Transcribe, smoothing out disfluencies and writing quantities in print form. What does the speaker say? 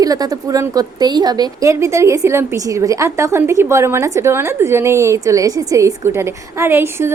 ছিল তা তো পূরণ করতেই হবে। এর ভিতরে গেছিলাম পিসির বাড়ি, আর তখন দেখি বড় মানা ছোট মানা দুজনেই চলে এসেছে স্কুটারে। আর এই সুযোগ।